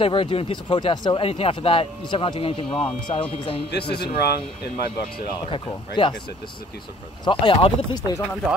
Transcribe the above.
Said we're doing peaceful protest, so anything after that, you said we're not doing anything wrong, so I don't think there's any This isn't wrong in my books at all. right Okay, cool. Now, right? Yes. Like I said, this is a peaceful protest. So yeah, I'll be the police liaison. I'm Josh.